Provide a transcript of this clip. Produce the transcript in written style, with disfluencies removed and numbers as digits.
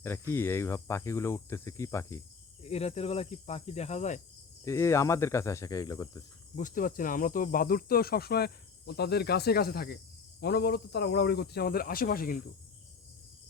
এরা কি এই পাখিগুলো উঠতেছে, কি পাখি? এই রাতের বেলা কি পাখি দেখা যায়? এ আমাদের কাছে আসে কে এগুলো করতেছে? বুঝতে পারছি না। আমরা তো বাদুড় তো সবসময় তাদের গাছে গাছে থাকে, অনবরত তারা ওড়াউড়ি করতেছে আমাদের আশেপাশে কিন্তু।